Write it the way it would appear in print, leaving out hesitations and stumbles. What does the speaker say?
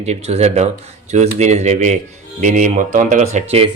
చెప్పి చూసేద్దాం. చూసి దీన్ని మొత్తం అంతా కూడా సెట్ చేసి.